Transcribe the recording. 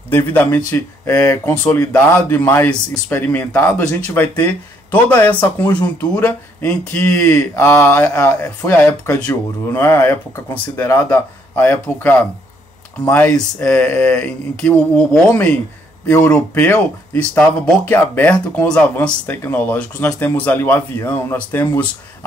Devidamente consolidado e mais experimentado, a gente vai ter toda essa conjuntura em que foi a época de ouro, não é? A época considerada a época mais em que o homem europeu estava boquiaberto com os avanços tecnológicos. Nós temos ali o avião, nós temos